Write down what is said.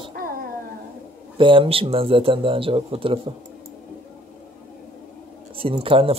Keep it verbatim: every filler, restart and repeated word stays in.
Aa. Beğenmişim ben zaten daha önce bak fotoğrafı. Senin karne.